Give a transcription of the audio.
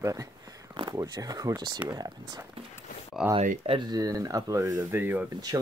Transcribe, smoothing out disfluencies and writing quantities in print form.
But we'll just see what happens. I edited and uploaded a video. I've been chilling.